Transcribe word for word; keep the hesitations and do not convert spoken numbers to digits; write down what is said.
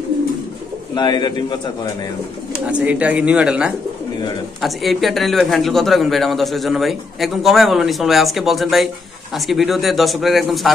না, এটা ডিম বাচ্চা করে নাই। আচ্ছা, এটা কি নিউ মডেল না? New model. আচ্ছা, এই পেয়ারটা নিলে ভাই ফ্যান্টেল কত রাখবেন ভাই এটা আমার দর্শকের জন্য ভাই? একদম কমায় বলবেন ইসমাইল ভাই, আজকে বলছেন ভাই, আজকে ভিডিওতে দর্শকরা একদম।